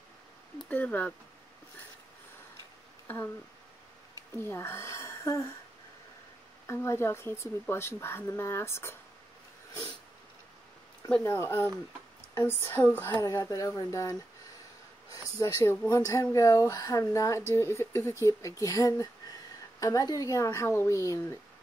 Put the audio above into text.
Bit of a, yeah. I'm glad y'all can't see me blushing behind the mask. But no, I'm so glad I got that over and done. This is actually a one-time go. I'm not doing Ukakeep again. I might do it again on Halloween.